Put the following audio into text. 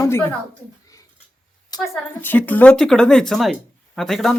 बनवतो पसारा. हिथलं तिकडं न्यायचं नाही आता इकडं.